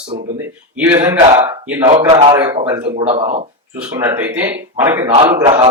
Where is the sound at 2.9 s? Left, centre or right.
Centre.